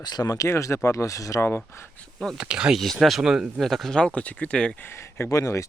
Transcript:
Слимаки завжди падло жрало. Ну, таке хай їсть. Знаєш, воно не так жалко, ці квіти, якби не листя.